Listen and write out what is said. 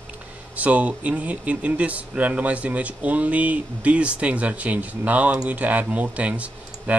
So in this randomized image, only these things are changed. Now I'm going to add more things. That